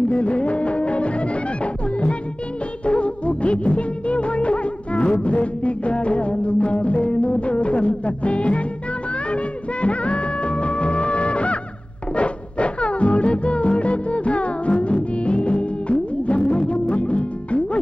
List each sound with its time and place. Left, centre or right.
0.1 s music: left
2.9 s music of bollywood: left
5.2 s music: left